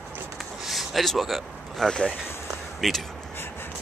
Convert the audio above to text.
I just woke up. Okay. Me too.